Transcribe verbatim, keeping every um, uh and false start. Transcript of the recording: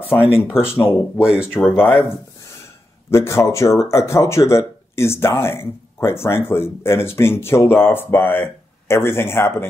Finding personal ways to revive the culture, a culture that is dying, quite frankly, and it's being killed off by everything happening.